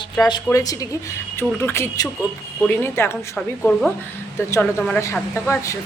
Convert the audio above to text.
Brush করেছি ঠিকই, চুল টুল কিচ্ছু করিনি, তো এখন সবই করব। তো চলো তোমরা সাথে থাকো আর।